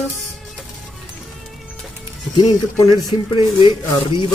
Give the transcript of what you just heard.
Se tienen que poner siempre de arriba.